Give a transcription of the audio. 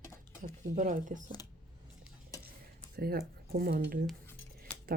Так, збирайтеся. Це я командую. Так.